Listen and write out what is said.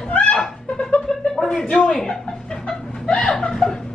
What are you doing?